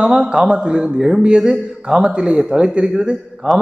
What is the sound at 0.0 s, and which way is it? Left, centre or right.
A man's voice, centre.